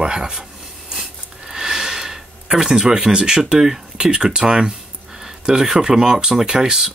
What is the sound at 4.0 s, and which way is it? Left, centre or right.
Speech, right.